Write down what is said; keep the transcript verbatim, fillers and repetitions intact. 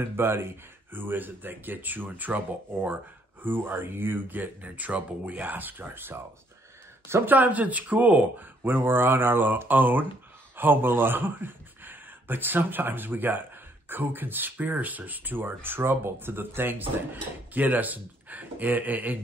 Buddy, who is it that gets you in trouble, or who are you getting in trouble, we ask ourselves. Sometimes it's cool when we're on our own, home alone, but sometimes we got co-conspirators to our trouble, to the things that get us in, in, in